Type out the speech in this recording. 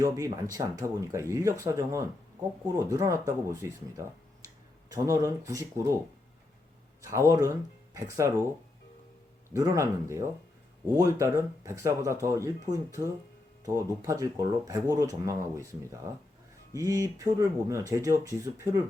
기업이 많지 않다 보니까 인력 사정은 거꾸로 늘어났다고 볼 수 있습니다. 전월은 99로 4월은 104로 늘어났는데요. 5월달은 104보다 더 1포인트 더 높아질 걸로 105로 전망하고 있습니다. 이 표를 보면 제조업 지수 표를